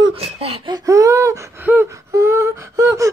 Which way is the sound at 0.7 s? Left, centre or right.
Right.